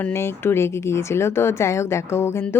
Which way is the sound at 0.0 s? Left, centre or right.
Left.